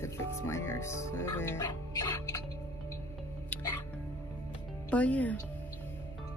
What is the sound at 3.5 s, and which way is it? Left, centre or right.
Music, centre.